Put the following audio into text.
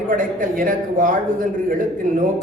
படைத்தல் எனக்கு வாழ்வு என்று எழுத்தின் நோக்கம்.